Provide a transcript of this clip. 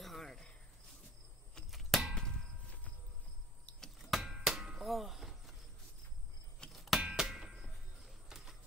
Hard. Oh.